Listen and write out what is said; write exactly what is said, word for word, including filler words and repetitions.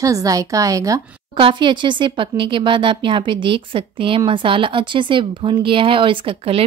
जायका आएगा। काफ़ी अच्छे से पकने के बाद आप यहाँ पे देख सकते हैं मसाला अच्छे से भुन गया है और इसका कलर।